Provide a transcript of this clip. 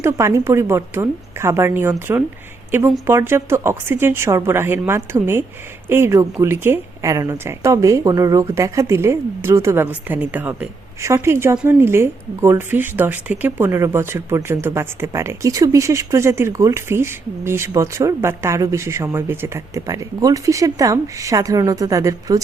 পানি পরিবর্তন, খাবার নিয়ন্ত্রণ এবং পর্যাপ্ত অক্সিজেন সরবরাহের মাধ্যমে এই রোগগুলিকে এড়ানো যায়। তবে কোনো রোগ দেখা দিলে দ্রুত ব্যবস্থা নিতে হবে। সঠিক যত্ন নিলে গোল্ডফিশ 10 থেকে 15 বছর পর্যন্ত বাঁচতে পারে। কিছু বিশেষ প্রজাতির গোল্ডফিশ 20 বছর বা তারও বেশি সময় বেঁচে থাকতে পারে। গোল্ডফিশের দাম সাধারণত তাদের।